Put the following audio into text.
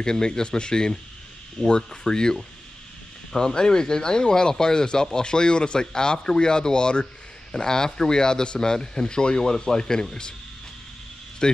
Can make this machine work for you. Anyways, guys, I'm gonna go ahead, I'll fire this up. I'll show you what it's like after we add the water and after we add the cement and show you what it's like anyways. Stay